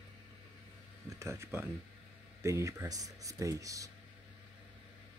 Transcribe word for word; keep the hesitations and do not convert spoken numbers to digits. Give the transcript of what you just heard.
The touch button. Then you press space.